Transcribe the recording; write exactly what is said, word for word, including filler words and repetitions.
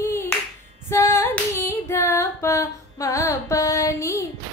Sa ni da pa ma pa ni.